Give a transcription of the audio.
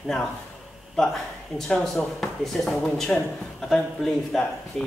Now, but in terms of the assessment of Wing Chun, I don't believe that the